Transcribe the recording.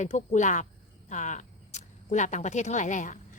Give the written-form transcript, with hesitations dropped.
เป็นพวกกุหลาบ กุหลาบต่างประเทศทั้งหลายแหละ